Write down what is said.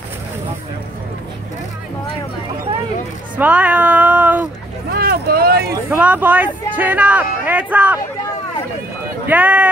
Smile. Smile, boys. Come on, boys. Chin up. Heads up. Yeah.